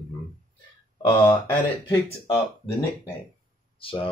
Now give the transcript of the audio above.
And it picked up the nickname. So.